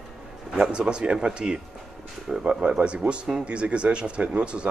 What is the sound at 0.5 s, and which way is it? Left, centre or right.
Speech, centre.